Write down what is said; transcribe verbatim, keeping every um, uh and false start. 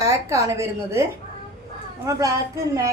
Black ആണ് വരുന്നത്. നമ്മൾ ബ്ലാക്ക്.